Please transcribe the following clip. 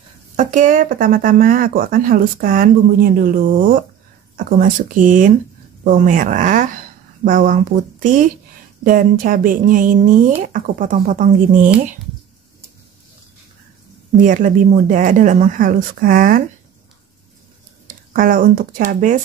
Oke, pertama-tama aku akan haluskan bumbunya dulu. Aku masukin bawang merah, bawang putih, dan cabenya ini aku potong-potong gini biar lebih mudah dalam menghaluskan. Kalau untuk cabai